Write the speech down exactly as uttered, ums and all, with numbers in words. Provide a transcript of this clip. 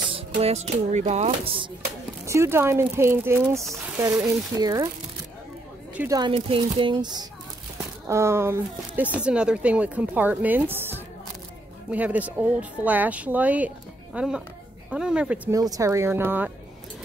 Glass jewelry box. Two diamond paintings that are in here. Two diamond paintings. Um, this is another thing with compartments. We have this old flashlight. I don't know, I don't remember if it's military or not.